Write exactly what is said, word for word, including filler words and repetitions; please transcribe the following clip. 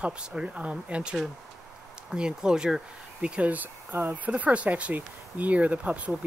Pups are, um, enter the enclosure, because uh, for the first actually year the pups will be.